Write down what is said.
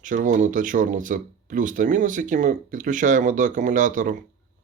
Червону та чорну — це плюс та мінус, які ми підключаємо до акумулятору.